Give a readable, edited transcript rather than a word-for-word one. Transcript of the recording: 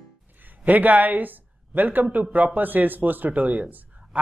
Hey guys, welcome to Proper Salesforce Tutorials.